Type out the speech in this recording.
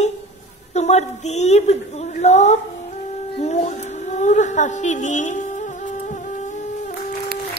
তোমার দেব দুর্লভ মধুর হাসি দিয়ে।